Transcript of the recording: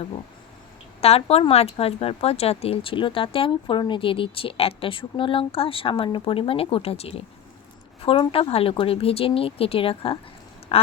তারপর মাছ ভাজবার পর যা তেল ছিল তাতে আমি ফোড়নে দিয়ে দিচ্ছি একটা শুকনো লঙ্কা, সামান্য পরিমাণে গোটা জিরে। ফোড়নটা ভালো করে ভেজে নিয়ে কেটে রাখা।